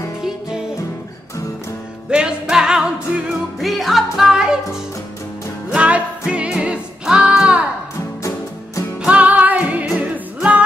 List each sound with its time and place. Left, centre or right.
2.0 s music: centre
3.5 s music: centre
5.8 s music: centre
9.0 s music: centre